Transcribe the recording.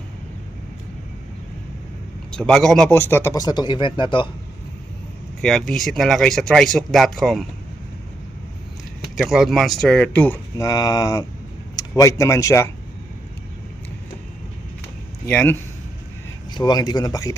So bago ko ma-post to, tapos na tong event na to. Kaya visit na lang kayo sa trisuk.com. Ito yung Cloud Monster 2 na white naman siya. Yan. Ito ang hindi ko napakita.